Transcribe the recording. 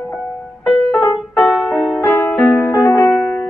(no speech)